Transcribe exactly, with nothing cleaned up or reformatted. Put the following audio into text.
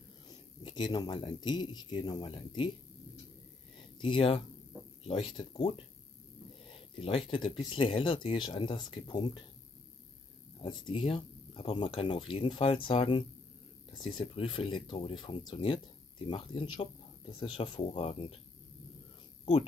Ich gehe nochmal an die, ich gehe nochmal an die. Die hier leuchtet gut. Die leuchtet ein bisschen heller, die ist anders gepumpt als die hier. Aber man kann auf jeden Fall sagen, dass diese Prüfelektrode funktioniert. Die macht ihren Job, das ist hervorragend. Gut.